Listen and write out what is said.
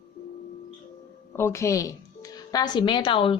โอเค ราศีเมษเรา